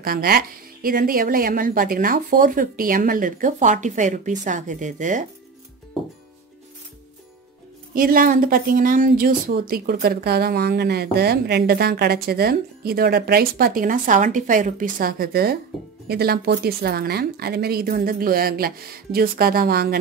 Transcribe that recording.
இருக்காங்க. இது வந்து எவ்வளோ எம்எல்னு பார்த்தீங்கன்னா 450 ml இருக்குது. 45 ருபீஸ் ஆகுது இது. இதெல்லாம் வந்து பார்த்திங்கன்னா ஜூஸ் ஊற்றி கொடுக்கறதுக்காக தான் வாங்கினது. ரெண்டு தான் கிடச்சிது. இதோட ப்ரைஸ் பார்த்தீங்கன்னா 75 ருபீஸ் ஆகுது. இதெல்லாம் போத்தீஸில் வாங்கினேன். அதேமாரி இது வந்து ஜூஸ்க்காக தான் வாங்கினேன்.